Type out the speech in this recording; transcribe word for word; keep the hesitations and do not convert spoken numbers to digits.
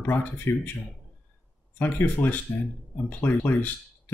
A brighter future. Thank you for listening, and please, please.